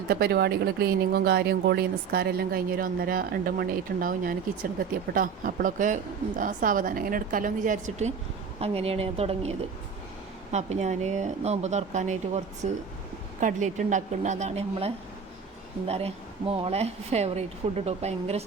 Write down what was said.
പരിപാടികൾ ക്ലീനിങ്ങും കാര്യം കുളി നിസ്കാരം എല്ലാം കഴിഞ്ഞൊരു 1:30 2 മണിയായിട്ടുണ്ടാവും ഞാൻ കിച്ചണിലേക്ക് എത്തിയപ്പോട്ടോ. അപ്പോഴൊക്കെ എന്താ സാവധാനം അങ്ങനെ എടുക്കാമല്ലോ എന്ന് വിചാരിച്ചിട്ട് അങ്ങനെയാണ് ഞാൻ തുടങ്ങിയത്. അപ്പോൾ ഞാൻ നോമ്പ് തുറക്കാനായിട്ട് കുറച്ച് കട്ലേറ്റ് ഉണ്ടാക്കുന്നുണ്ട്. അതാണ് നമ്മളെ എന്താ പറയുക മോളെ ഫേവറേറ്റ് ഫുഡ് കേട്ടോ. ഭയങ്കര.